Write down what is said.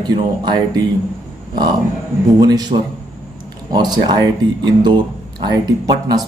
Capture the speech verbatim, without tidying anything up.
You know I I T Bhubaneswar or say I I T Indore, I I T Patna.